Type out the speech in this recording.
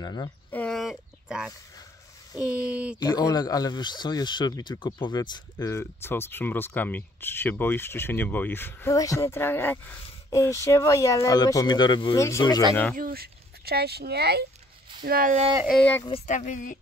No. Tak. I Olek, ale wiesz co, jeszcze mi tylko powiedz, co z przymrozkami. Czy się boisz, czy się nie boisz? No właśnie trochę się boję, ale pomidory były już duże, nie? Już wcześniej, no ale jak wystawili.